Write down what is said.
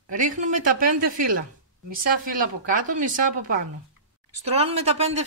Ρίχνουμε τα 5 φύλλα. Μισά φύλλα από κάτω, μισά από πάνω. Στρώνουμε τα 5